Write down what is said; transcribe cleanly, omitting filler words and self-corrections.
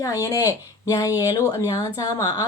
ရင်းနဲ့မြိုင်ရယ်လို့အများကြားမှာ